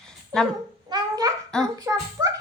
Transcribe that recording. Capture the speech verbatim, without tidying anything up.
ನಮ್ಮ ನಂಗೆ ನಂಗೆ ಸೊಪ್ಪು.